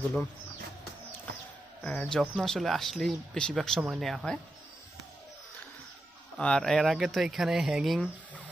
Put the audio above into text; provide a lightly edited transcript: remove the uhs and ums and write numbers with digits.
এগুলো যত্ন আসলে আসলেই বেশিরভাগ সময় নেওয়া হয়। আর এর আগে তো এখানে হ্যাঙ্গিং।